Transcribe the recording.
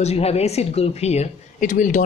You have acid group here, it will donate.